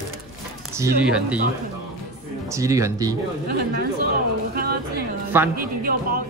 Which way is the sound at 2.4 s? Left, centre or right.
Centre.